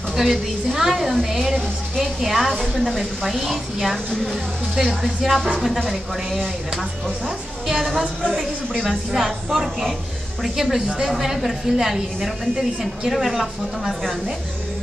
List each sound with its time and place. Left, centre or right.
0.1 s a woman's voice: centre